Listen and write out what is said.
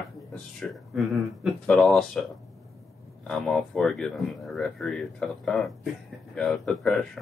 That's true. Mm-hmm. But also, I'm all for giving the referee a tough time. You gotta put pressure.